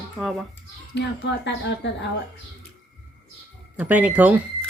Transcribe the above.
พอบ่ เนี่ยก็ตัดเอาตัดเอาอะ เอาแป้งอีกถุง